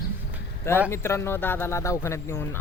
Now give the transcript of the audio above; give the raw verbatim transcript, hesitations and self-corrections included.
तर मित्रांनो, दादाला दवाखान्यात नेऊन.